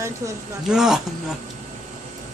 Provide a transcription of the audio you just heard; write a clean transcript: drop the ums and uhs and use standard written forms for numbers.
No, no.